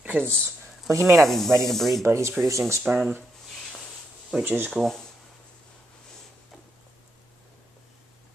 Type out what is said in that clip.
Because, well, he may not be ready to breed, but he's producing sperm, which is cool.